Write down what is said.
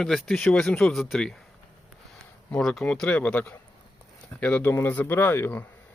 Десь 1800 за 3. Може, кому треба, так. Я додому не забираю його.